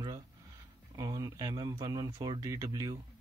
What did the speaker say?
On MM114DW.